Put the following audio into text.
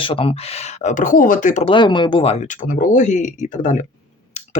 Що там приховувати, проблеми бувають по неврології і так далі.